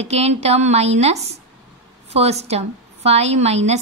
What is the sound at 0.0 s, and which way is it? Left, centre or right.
A woman's voice, centre.